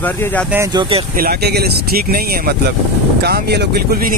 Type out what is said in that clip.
भर दिए जाते हैं, जो कि इलाके के लिए ठीक नहीं है। मतलब काम ये लोग बिल्कुल भी नहीं।